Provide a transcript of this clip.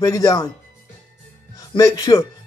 Break it down. Make sure.